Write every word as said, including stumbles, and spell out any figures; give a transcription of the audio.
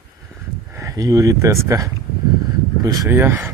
Юрій Теска пише: я.